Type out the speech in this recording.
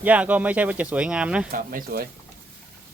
หญ้าก็ไม่ใช่ว่าจะสวยงามนะ ครับไม่สวย